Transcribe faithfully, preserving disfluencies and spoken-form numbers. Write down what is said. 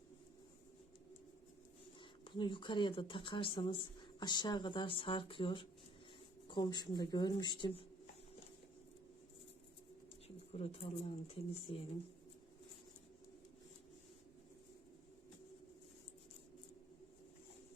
Bunu yukarıya da takarsanız aşağı kadar sarkıyor. Komşumda görmüştüm. Şimdi krotonlarını temizleyelim.